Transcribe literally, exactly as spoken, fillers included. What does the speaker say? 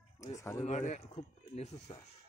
ওই মাঠে খুব নিচু চাষ।